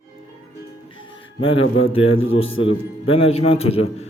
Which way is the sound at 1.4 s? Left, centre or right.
Left.